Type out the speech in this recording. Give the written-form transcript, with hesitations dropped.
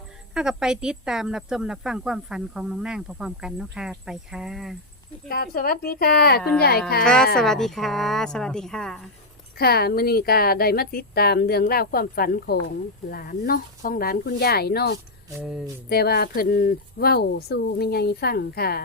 เฮาก็ไปติดตามรับชมรับฟังความฝันของน้องนางพร้อมๆกันเนาะค่ะ ไปค่ะ กราบสวัสดีค่ะ คุณยายค่ะ ค่ะ สวัสดีค่ะ สวัสดีค่ะ ค่ะมื้อนี้ก็ได้มาติดตามเรื่องราวความฝันของหลานเนาะของหลานคุณยายเนาะ เออ แต่ว่าเพิ่นเว้าสู่แม่ใหญ่ฟังค่ะ